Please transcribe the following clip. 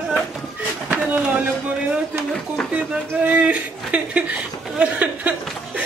Tena na olekore te, bakopi na ngai.